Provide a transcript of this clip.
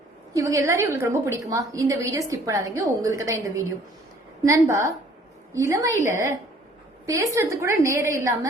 இவங்க எல்லாரையும் உங்களுக்கு ரொம்ப பிடிக்குமா? இந்த வீடியோ ஸ்கிப் பண்ணாதீங்க, உங்களுக்கு தான் இந்த வீடியோ. நண்பா, இளமையில பேசுறதுக்கு கூட நேரம் இல்லாம.